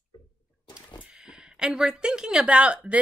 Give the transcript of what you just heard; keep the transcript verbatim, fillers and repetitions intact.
And we're thinking about this.